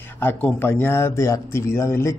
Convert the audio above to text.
Acompañada de actividad eléctrica.